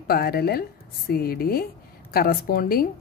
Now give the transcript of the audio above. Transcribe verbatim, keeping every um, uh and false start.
Parallel C D, corresponding.